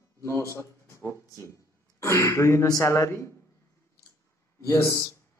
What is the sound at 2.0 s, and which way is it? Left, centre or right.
A man's voice, left.